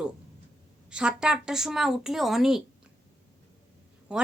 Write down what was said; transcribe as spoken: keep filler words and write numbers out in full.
সাতটা আটটার সময় উঠলে অনেক।